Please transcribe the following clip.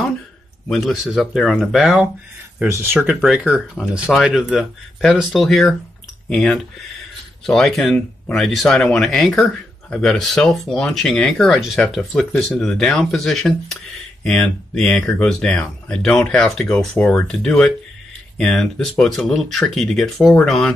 Windlass is up there on the bow. There's a circuit breaker on the side of the pedestal here. And so I can, when I decide I want to anchor, I've got a self-launching anchor. I just have to flick this into the down position and the anchor goes down. I don't have to go forward to do it. And this boat's a little tricky to get forward on.